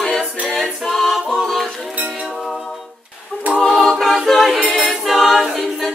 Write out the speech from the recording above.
Ясниця положила. Бог рождається, всім.